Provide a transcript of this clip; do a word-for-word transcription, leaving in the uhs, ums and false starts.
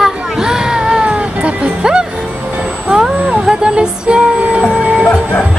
Ah, t'as pas peur? Oh, on va dans le ciel.